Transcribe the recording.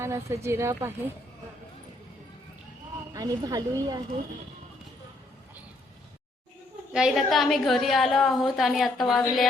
छान असं जिराफ आहे आणि भालूही आहे. गाईज, आता आम्ही घरी आलो आहोत आणि आता वाजले.